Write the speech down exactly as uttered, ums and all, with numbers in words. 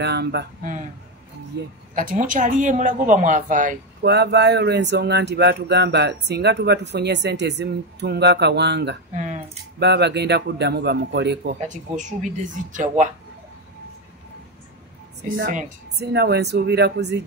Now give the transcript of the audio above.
Mulamba. Mm. Ye. Kati mukyaliyo emulago bamwavaayo? Twavaayo olw'ensonga nti baatugamba singa tuba tufunye ssente ezimutunga akawanga, Mm. baba bagenda kuddamu bamukoleko. Kati gwe osuubidde zijja wa esente? Sirina we nsuubira kuzijja.